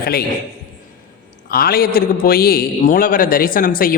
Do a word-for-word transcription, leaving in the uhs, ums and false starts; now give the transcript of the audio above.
ஆலயத்திற்கு போய் மூலவரை தரிசனம் செய்யும்.